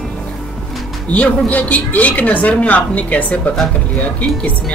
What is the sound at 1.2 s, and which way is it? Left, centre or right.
A woman's voice, left.